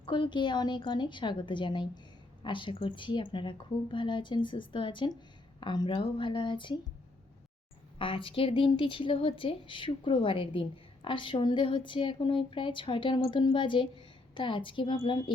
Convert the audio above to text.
সকলকে অনেক অনেক স্বাগত জানাই। আশা করছি আপনারা খুব ভালো আছেন, সুস্থ আছেন, আমরাও ভালো আছি। আজকের দিনটি ছিল হচ্ছে শুক্রবারের দিন, আর সন্ধে হচ্ছে এখন ওই প্রায় 6টার মতন বাজে। তা আজকে ভাবলাম।